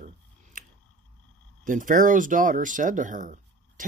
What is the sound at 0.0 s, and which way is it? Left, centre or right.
Scissors, right.